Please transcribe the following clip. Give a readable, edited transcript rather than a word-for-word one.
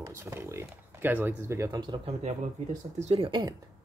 For the Wii. If you guys like this video, thumbs it up, comment down below if you dislike this video, and